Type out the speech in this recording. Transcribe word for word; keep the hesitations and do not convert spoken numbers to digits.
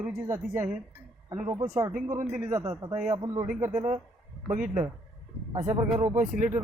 पेरूची जातीची आहेत आणि रोपं शॉर्टिंग करून दिली जातात. आता हे आपण लोडिंग करतेलं बघितलं, अशा प्रकारे रोपं सिलेक्ट.